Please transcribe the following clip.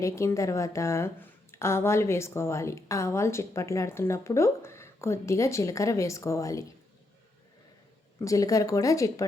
వేడెక్కిన తర్వాత ఆవాలు వేసుకోవాలి. ఆవాలు చిట్పట్లాడుతున్నప్పుడు కొద్దిగా జీలకర్ర వేసుకోవాలి. జీలకర్ర కూడా.